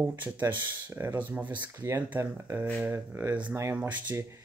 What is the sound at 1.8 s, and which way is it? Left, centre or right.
Speech, right.